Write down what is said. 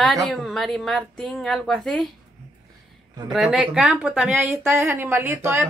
Mari Martín, algo así. René Campo, también ahí está ese animalito,